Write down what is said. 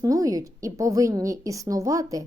Існують і повинні існувати.